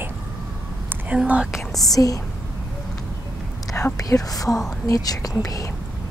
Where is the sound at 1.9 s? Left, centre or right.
Left.